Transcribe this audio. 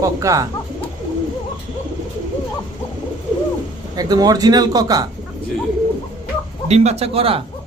ককা, একদম অরিজিনাল ককা। জি। ডিম বাচ্চা করা?